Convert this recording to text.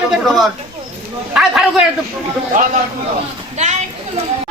আয় ফারুক।